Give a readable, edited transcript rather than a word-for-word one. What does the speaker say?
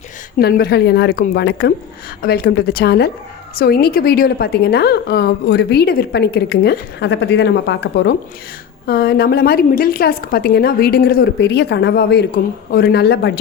நண்பர்கள் எல்லாருக்கும் வணக்கம். Welcome to the channel. So இன்றைக்கி வீடியோவில் பார்த்தீங்கன்னா ஒரு வீடு விற்பனைக்கு இருக்குங்க. அதை பற்றி தான் நம்ம பார்க்க போகிறோம். நம்மளை மாதிரி மிடில் கிளாஸ்க்கு பார்த்தீங்கன்னா வீடுங்கிறது ஒரு பெரிய கனவாகவே இருக்கும். ஒரு நல்ல பட்ஜெட்.